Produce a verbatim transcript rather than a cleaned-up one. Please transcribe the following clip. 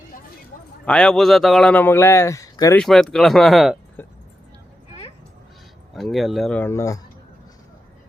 ಆಯಾ ಪೂಜಾ ತಗೊಳ್ಳೋಣ ಮಗಳೇ, ಕರಿಷ್ಮಾ ಎತ್ಕೊಳ್ಳೋಣ. ಹಂಗೆ ಎಲ್ಲಾರು ಅಣ್ಣ.